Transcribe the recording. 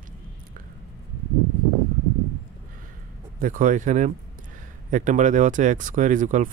দেখো, এখানে এক নম্বরে দেওয়া আছে x square is equal.